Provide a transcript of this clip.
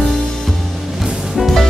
(no speech)